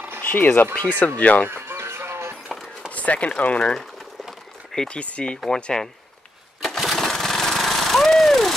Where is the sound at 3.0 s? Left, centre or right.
Left.